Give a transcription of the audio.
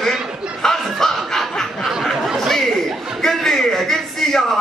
Hard as fuck. Shit. Good to see y'all.